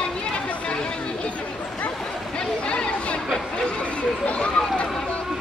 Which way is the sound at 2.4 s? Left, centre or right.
Left.